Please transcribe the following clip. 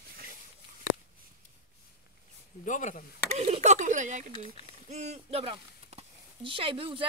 Dobra tam. Dobra, jak to? Dobra. Dzisiaj był ze